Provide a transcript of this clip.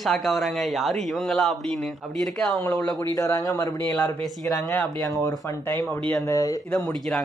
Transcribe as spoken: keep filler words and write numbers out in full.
Shock ஆகுறாங்க, யாரு இவங்களா அப்படின்னு. அப்படி இருக்க அவங்கள உள்ள கூட்டிட்டு வராங்க. மறுபடியும் எல்லாரும் பேசிக்கிறாங்க. அப்படி அங்கே ஒரு ஃபன் டைம் அப்படி அந்த இதை முடிக்கிறாங்க.